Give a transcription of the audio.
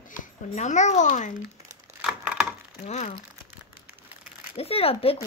Number one. Wow. This is a big